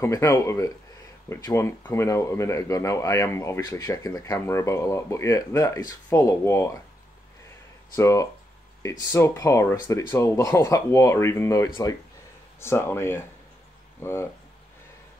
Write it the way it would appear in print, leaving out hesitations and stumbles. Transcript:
Coming out of it, which one coming out a minute ago. Now I am obviously checking the camera about a lot, but yeah, that is full of water. So it's so porous that it's all that water, even though it's like sat on here.